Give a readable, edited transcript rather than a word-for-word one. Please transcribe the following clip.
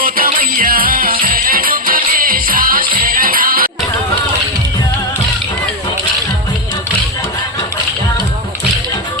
పోతమయ్యా.